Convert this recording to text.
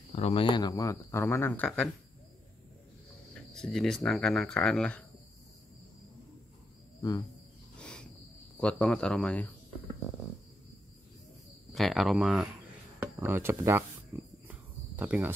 Aromanya enak banget. Aroma nangka kan? Sejenis nangka-nangkaan lah. Kuat banget aromanya. Kayak aroma cempedak, tapi nggak.